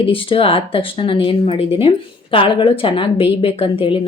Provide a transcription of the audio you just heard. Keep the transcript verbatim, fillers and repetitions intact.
ಇದಿಷ್ಟು ಆದ ತಕ್ಷಣ ನಾನು ಏನು ಮಾಡಿದ್ದೀನಿ, ಕಾಳುಗಳು ಚೆನ್ನಾಗಿ ಬೇಯಬೇಕಂತೇಳಿ.